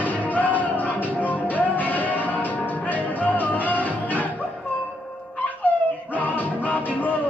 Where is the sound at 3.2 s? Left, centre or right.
Left.